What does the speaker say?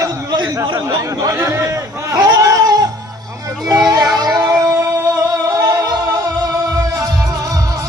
મારું નામ.